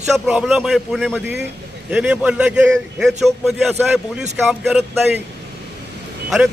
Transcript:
Problem आहे पुणेमध्ये. हे नाही पडलं की हे चौकमध्ये असं आहे, पोलीस काम करत नाही. अरे.